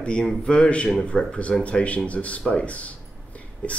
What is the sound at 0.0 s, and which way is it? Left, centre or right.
A man's voice, left.